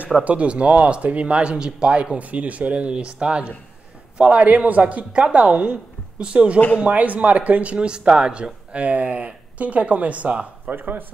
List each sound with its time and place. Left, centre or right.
0.2 s speech: right
2.1 s a woman's voice: right
8.7 s a woman's voice: right
10.7 s speech: right